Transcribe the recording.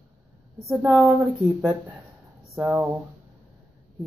I said, no, I'm going to keep it. So he